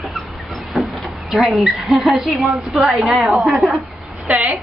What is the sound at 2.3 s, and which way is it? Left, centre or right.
A woman's voice, centre.